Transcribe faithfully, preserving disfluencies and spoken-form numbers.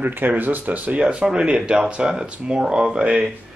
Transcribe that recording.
K resistor. So yeah, it's not really a delta, it's more of a